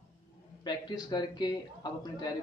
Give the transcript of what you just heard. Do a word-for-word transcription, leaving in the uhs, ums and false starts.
Practice करके आप अपनी तैयारी।